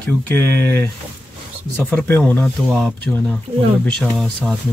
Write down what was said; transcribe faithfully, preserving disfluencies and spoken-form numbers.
क्योंकि सफ़र पे होना तो आप जो है ना मगरिब इशा साथ में।